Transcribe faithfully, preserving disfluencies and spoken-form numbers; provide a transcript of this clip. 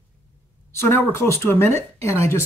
So now we're close to a minute, and I just